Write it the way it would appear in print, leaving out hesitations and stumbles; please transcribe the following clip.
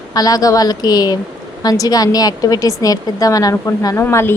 అలాగా వాళ్ళకి మంచిగా అన్ని యాక్టివిటీస్ నేర్పిద్దామని అనుకుంటున్నాను. మళ్ళీ.